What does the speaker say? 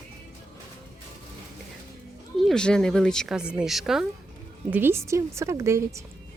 І вже невеличка знижка 249.